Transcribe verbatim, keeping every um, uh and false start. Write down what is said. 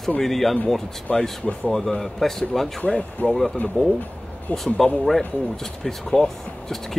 Fill any unwanted space with either plastic lunch wrap rolled up in a ball, or some bubble wrap, or just a piece of cloth, just to keep